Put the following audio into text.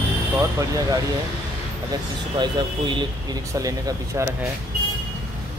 बहुत बढ़िया गाड़ी है। अगर किसी भाई साहब को ई रिक्शा लेने का विचार है।